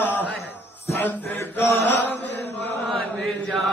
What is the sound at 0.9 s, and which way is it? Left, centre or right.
Mantra, left.